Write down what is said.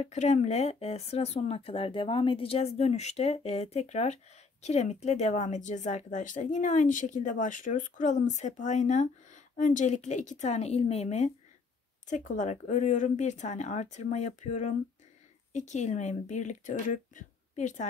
Kremle sıra sonuna kadar devam edeceğiz. Dönüşte tekrar kiremitle devam edeceğiz arkadaşlar. Yine aynı şekilde başlıyoruz. Kuralımız hep aynı. Öncelikle iki tane ilmeğimi tek olarak örüyorum. Bir tane artırma yapıyorum. İki ilmeğimi birlikte örüp bir tane